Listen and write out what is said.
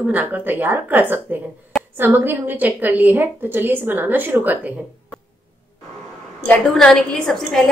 बनाकर तैयार कर सकते हैं। सामग्री हमने चेक कर ली है, तो चलिए इसे बनाना शुरू करते हैं। लड्डू बनाने के लिए सबसे पहले